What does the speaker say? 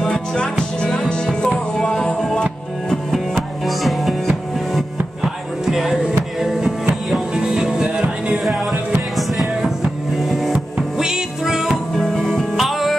Attraction for a while. I was safe. I repaired the only thing that I knew how to fix there. We threw our